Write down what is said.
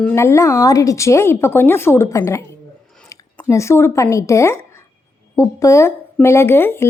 நல்லா ஆறிடுச்சு. இப்போ கொஞ்சம் சூடு பண்ணுறேன். கொஞ்சம் சூடு பண்ணிவிட்டு உப்பு மிளகு.